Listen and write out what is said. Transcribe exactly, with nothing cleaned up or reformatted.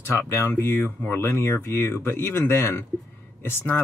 Top-down view, more linear view, but even then, it's not